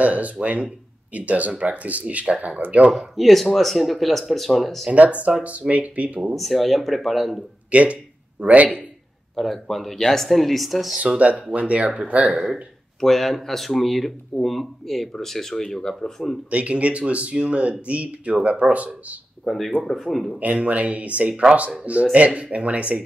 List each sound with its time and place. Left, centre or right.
0.0 s speech: right
2.9 s speech: centre
4.9 s speech: right
6.3 s speech: centre
7.7 s speech: right
9.3 s speech: centre
11.5 s speech: right
13.0 s speech: centre
16.4 s speech: right
19.4 s speech: centre
20.3 s speech: right